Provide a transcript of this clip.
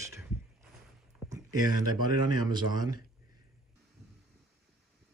And I bought it on Amazon.